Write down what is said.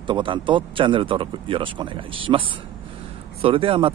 グッドボタンとチャンネル登録よろしくお願いします。それではまた。